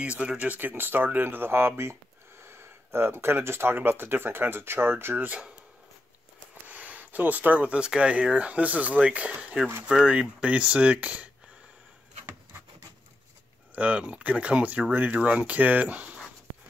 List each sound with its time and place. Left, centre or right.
0.0 s speech: right
6.5 s speech: right
13.7 s speech: right